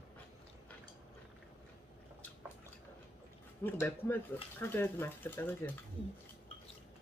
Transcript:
이거 매콤하게 해도 맛있겠다, 그지? 응.